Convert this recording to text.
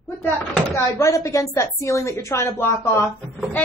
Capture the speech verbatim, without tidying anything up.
Put that paint guide right up against that ceiling that you're trying to block off.